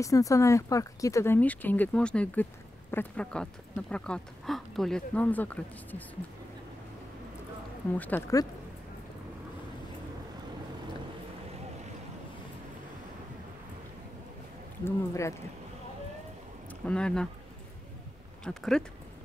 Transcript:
Есть в национальных парках какие-то домишки, они говорят, можно их, говорит, брать прокат, на прокат. А, туалет, но он закрыт, естественно. Может, и открыт? Думаю, вряд ли. Он, наверное, открыт.